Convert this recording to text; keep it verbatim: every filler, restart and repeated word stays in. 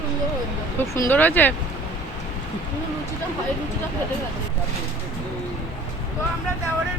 খুব সুন্দর হয়েছে। তো আমরা দেওয়ারের।